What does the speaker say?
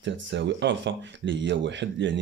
تتساوي الفا اللي هي واحد، يعني.